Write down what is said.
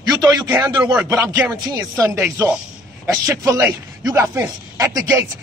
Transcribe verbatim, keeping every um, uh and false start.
You thought you can handle the work, but I'm guaranteeing Sundays off. That's Chick-fil-A. You got fence at the gates.